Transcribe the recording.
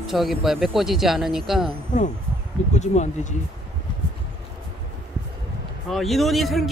저기 뭐야, 메꿔지지 않으니까. 그럼 메꿔지면 안 되지. 인원이 생기.